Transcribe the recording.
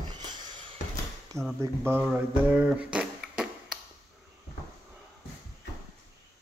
Got a big bow right there.